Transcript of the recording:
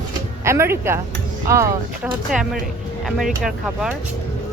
America. ও, এটা হচ্ছে আমেরিকার খাবার।